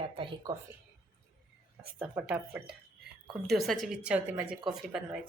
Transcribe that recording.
आता ही कॉफी मस्त पटापट. खूप दिवसाची इच्छा होती माझी कॉफी बनवायची.